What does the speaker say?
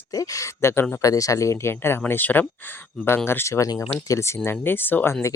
దగ్గరున్న ప్రదేశాలు ఏంటి అంటే రమణేశ్వరం, బంగారు శివలింగం అని తెలిసిందండి. సో అందుకే.